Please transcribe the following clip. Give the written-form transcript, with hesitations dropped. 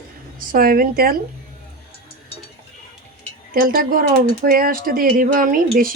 Soybean তেল। তেলটা গরম হয়ে আসতে দিয়ে দিব আমি বেশি।